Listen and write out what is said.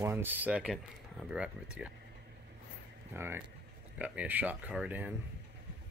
1 second, I'll be right with you. All right, got me a shop card in.